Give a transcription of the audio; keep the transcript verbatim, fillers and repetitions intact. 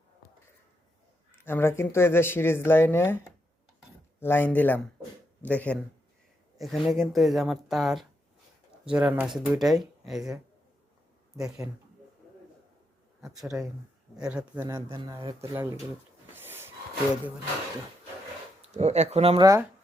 আমরা কিন্তু এই যে সিরিজ লাইনে লাইন দিলাম, দেখেন এখানে কিন্তু এই যে আমার তার জোড়ানো আছে দুইটাই, এই যে দেখেন। আচ্ছা, এর হাতে দেন, আর দেন না, এর হাতে লাগলে করে দিয়ে দেবেন একটু। তো এখন আমরা।